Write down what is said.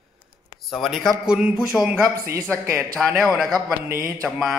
สวัสดีครับคุณผู้ชมครับศรีสะเกษ Channel นะครับ วันนี้จะมา